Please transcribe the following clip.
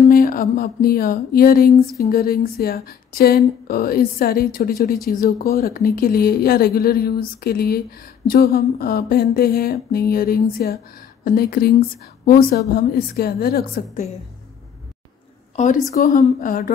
में हम अपनी ear rings, finger rings या चैन, इस सारी छोटी छोटी चीज़ों को रखने के लिए या रेगुलर यूज़ के लिए जो हम पहनते हैं अपने इयर रिंग्स या नेक रिंग्स, वो सब हम इसके अंदर रख सकते हैं। और इसको हम